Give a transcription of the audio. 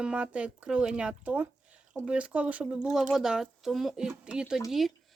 Мати кроленят, то обов'язково, щоб була вода, тому і тоді.